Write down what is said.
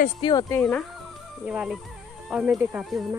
Tasty होते हैं ना ये वाले, और मैं दिखाती हूँ ना।